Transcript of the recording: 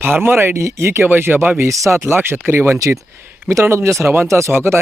Farmer ID eKYC अभावी 7 लाख शेतकरी वंचित. मित्रांनो, तुमच्या सर्वांचं स्वागत आहे.